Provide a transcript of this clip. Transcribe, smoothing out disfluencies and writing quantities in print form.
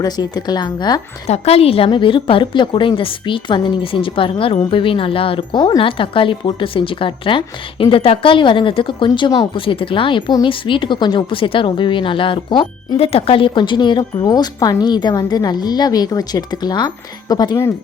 கூட சேர்த்துக்கலாங்க. தக்காளி இல்லாமல் வெறும் பருப்பில் கூட இந்த ஸ்வீட் வந்து நீங்கள் செஞ்சு பாருங்கள், ரொம்பவே நல்லா இருக்கும். நான் தக்காளி போட்டு செஞ்சு காட்டுறேன். இந்த தக்காளி வதங்கிறதுக்கு கொஞ்சமாக உப்பு சேர்த்துக்கலாம். எப்போவுமே ஸ்வீட்டுக்கு கொஞ்சம் உப்பு சேர்த்தா ரொம்பவே நல்லாயிருக்கும். இந்த தக்காளியை கொஞ்சம் நேரம் க்ளோஸ் பண்ணி இதை வந்து நல்லா வேக வச்சு எடுத்துக்கலாம். இப்போ பார்த்திங்கன்னா